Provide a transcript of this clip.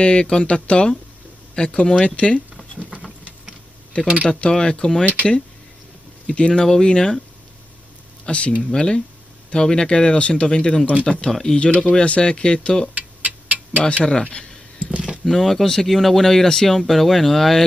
Este contactor es como este. Este contactor es como este. Y tiene una bobina así, ¿vale? Esta bobina que es de 220 de un contactor. Y yo lo que voy a hacer es que esto va a cerrar. No he conseguido una buena vibración, pero bueno, es